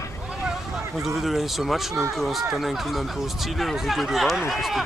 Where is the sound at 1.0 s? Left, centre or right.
Centre.